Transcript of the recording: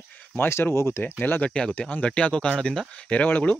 Moisture ಹೋಗುತ್ತೆ, ನೆಲ ಗಟ್ಟಿ ಆಗುತ್ತೆ. ಹಂಗೆ ಗಟ್ಟಿ ಆಗೋ ಕಾರಣದಿಂದ ಎರೆಹುಳುಗಳು.